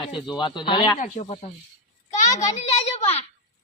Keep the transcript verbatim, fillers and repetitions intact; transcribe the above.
છે જોવા તો જલ્યા. નાખ્યો પતંગ. કા ગણી લેજો બા.